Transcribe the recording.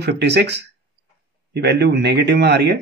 56, ये value negative में आ रही है।